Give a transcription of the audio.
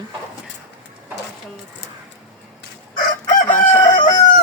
মাশাআল্লাহ।